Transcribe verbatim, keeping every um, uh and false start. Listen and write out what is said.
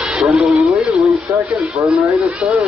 Kimberly Lee, Lee second, Verminator third.